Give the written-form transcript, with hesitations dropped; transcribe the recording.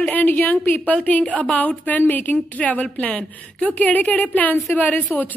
And young people think about when making travel plan? کہ اوہ کیہڑے کیہڑے plans دے بارے سوچ۔